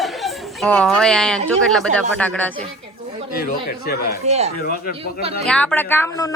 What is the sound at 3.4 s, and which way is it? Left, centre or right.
Speech, left.